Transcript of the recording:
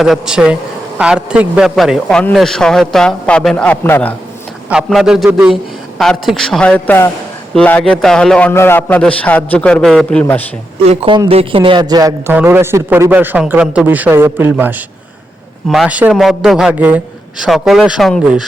যাচ্ছে আর্থিক ব্যাপারে অন্যের সহায়তা পাবেন আপনারা। আপনাদের যদি আর্থিক সহায়তা লাগে তাহলে অন্যরা আপনাদের সাহায্য করবে এপ্রিল মাসে। এখন দেখে নেওয়া যাক ধনুরাশির পরিবার সংক্রান্ত বিষয় এপ্রিল মাস। মাসের মধ্যভাগে সকলের সঙ্গে।